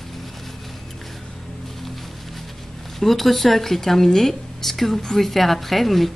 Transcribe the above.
Votre socle est terminé. Ce que vous pouvez faire après, vous mettez